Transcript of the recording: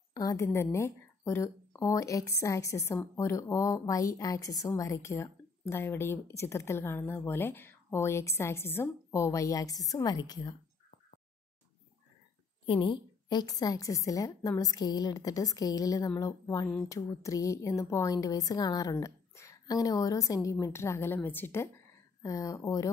ആദ്യം തന്നെ ഒരു OX ആക്സിസും ഒരു OY ആക്സിസും വരയ്ക്കുക. ഇതാ ഇവിടെ ഈ ചിത്രത്തിൽ കാണുന്നത് പോലെ OX ആക്സിസും OY ആക്സിസും വരയ്ക്കുക. ഇനി എക്സ് ആക്സിസിൽ നമ്മൾ സ്കെയിലെടുത്തിട്ട് സ്കെയിലിൽ നമ്മൾ 1 2 3 എന്ന് പോയിന്റ് വൈസ് കാണാറുണ്ട്. അങ്ങനെ ഓരോ സെൻറ്റിമീറ്റർ അകലം വെച്ചിട്ട് ഓരോ